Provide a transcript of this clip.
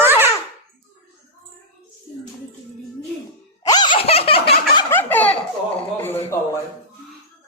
നോക്കണ കള്ളൻ.